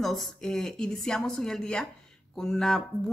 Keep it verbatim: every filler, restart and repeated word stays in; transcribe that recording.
Nos eh, iniciamos hoy el día con una